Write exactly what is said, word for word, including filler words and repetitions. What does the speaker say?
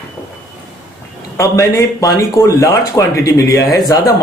अब मैंने पानी को लार्ज क्वांटिटी में लिया है, ज्यादा।